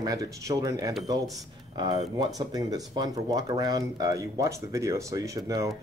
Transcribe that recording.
Magix children and adults. Want something that's fun for walk around. You watch the video, so you should know.